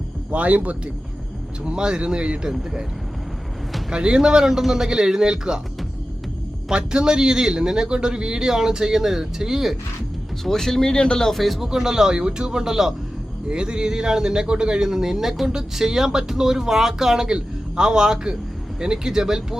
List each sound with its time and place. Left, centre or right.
0.3 s speech: right
1.6 s speech: right
3.9 s a man's voice: right
6.7 s a man's voice: right
10.4 s speech: centre
11.3 s speech: centre
11.7 s a man's voice: centre
13.5 s a man's voice: right